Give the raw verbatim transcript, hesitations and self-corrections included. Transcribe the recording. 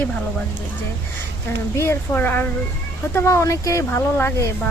ভালোবাসবে যে বিয়ের পর আর হয়তো বা অনেকেই ভালো লাগে বা।